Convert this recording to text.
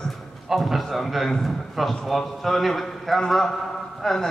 Off as I'm going across towards Tony with the camera, and then.